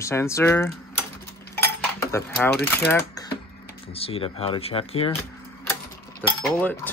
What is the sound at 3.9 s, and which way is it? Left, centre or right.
Speech, centre.